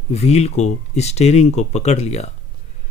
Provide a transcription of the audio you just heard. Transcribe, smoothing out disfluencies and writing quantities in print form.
Wheel को, steering को पकड़ लिया।